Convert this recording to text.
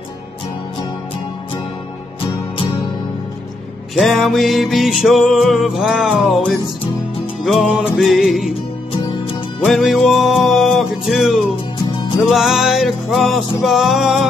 Can we be sure of how it's gonna be when we walk into the light across the bar?